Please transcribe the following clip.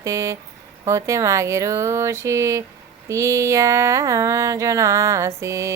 होते मागे ऋषी तिया जनासी.